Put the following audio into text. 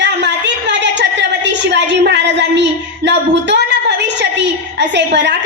त्या मातीत माझ्या छत्रपती शिवाजी महाराजांनी न भूतो न भविष्यती असे पराक्रम.